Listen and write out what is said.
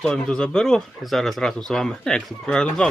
Словом, йду заберу і зараз разом з вами, ну, як заберу, разом з вами.